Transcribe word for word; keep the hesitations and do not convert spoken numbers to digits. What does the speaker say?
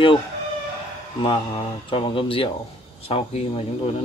Mà cho vào ngâm rượu sau khi mà chúng tôi đã.